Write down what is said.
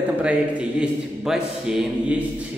В этом проекте есть бассейн, есть